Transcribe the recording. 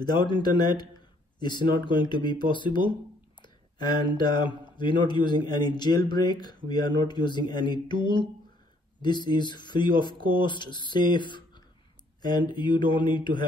Without internet, this is not going to be possible. And we're not using any jailbreak, we are not using any tool. This is free of cost, safe, and you don't need to have.